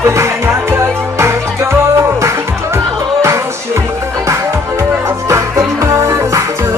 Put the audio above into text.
Thing I touch turns to gold. Oh, sugar, I've got the Midas touch.